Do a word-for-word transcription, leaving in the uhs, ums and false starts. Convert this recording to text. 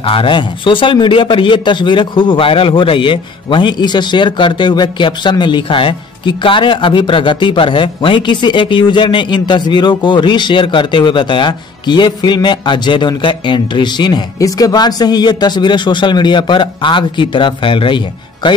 आ रहे हैं। Social media पर ये तस्वीरें खूब वायरल हो रही है। वहीं इसे शेयर करते हुए कैप्शन में लिखा है कि कार्य अभी प्रगति पर है। वहीं किसी एक यूजर ने इन तस्वीरों को रीशेयर करते हुए बताया कि ये फिल्म में अजय देवगन का एंट्री सीन है। इसके बाद से ही ये तस्वीरें सोशल मीडिया पर आग की तरह फैल रही है। कई।